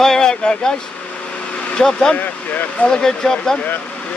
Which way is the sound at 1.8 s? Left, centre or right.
Centre.